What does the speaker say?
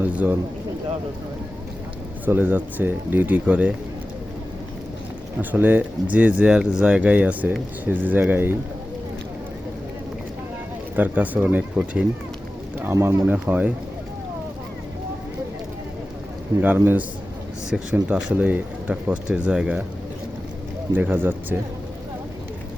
মানুষজন চলে যাচ্ছে ডিউটি করে। আসলে যে যার জায়গায় আছে সে যে জায়গায় তার কাছে অনেক কঠিন। আমার মনে হয় গার্মেন্টস সেকশনটা আসলে একটা কষ্টের জায়গা দেখা যাচ্ছে।